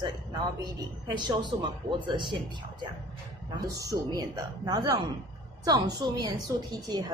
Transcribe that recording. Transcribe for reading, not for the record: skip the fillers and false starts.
这里，然后 V 领可以修饰我们脖子的线条，这样，然后是素面的，然后这种素面素 T 其实。